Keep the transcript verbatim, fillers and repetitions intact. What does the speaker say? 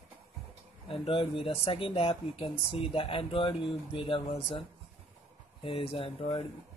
Android Beta second app, you can see the Android View beta version. Here is Android.